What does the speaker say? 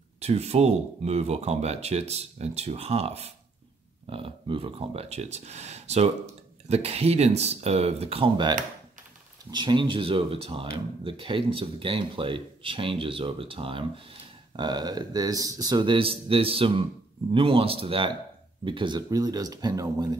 2 full move or combat chits, and 2 half move or combat chits. So the cadence of the combat changes over time. The cadence of the gameplay changes over time. There's some nuance to that because it really does depend on when the